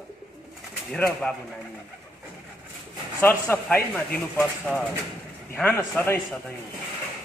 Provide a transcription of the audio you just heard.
हेर बाबु नानी, सरसफाइमा दिनुपर्छ ध्यान सधैँ सधैँ।